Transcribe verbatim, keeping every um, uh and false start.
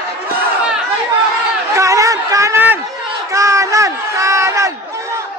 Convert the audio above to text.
Kanan! Kanan! Kanan! Kanan!